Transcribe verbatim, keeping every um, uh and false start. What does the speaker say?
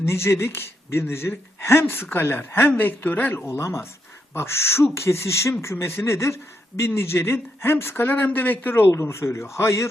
Nicelik, bir nicelik hem skaler hem vektörel olamaz. Bak şu kesişim kümesi nedir? Bir niceliğin hem skaler hem de vektörel olduğunu söylüyor. Hayır.